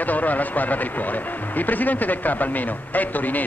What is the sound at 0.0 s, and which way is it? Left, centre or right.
A man's voice, left.